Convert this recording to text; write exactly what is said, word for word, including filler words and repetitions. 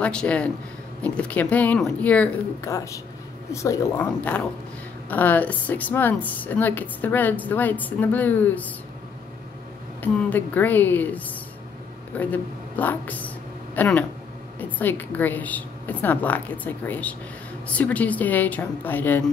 Election. Length of campaign, one year. Oh gosh, this is like a long battle. Uh, six months. And look, it's the reds, the whites, and the blues. And the grays. Or the blacks? I don't know. It's like grayish. It's not black, it's like grayish. Super Tuesday, Trump, Biden.